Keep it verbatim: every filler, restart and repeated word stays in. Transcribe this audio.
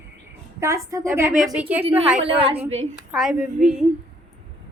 কাজ থাকুক, এক মাসের ছুটি নিয়ে বেবিকে একটু হাই হলেও করে দিন। আসবে। Hi baby.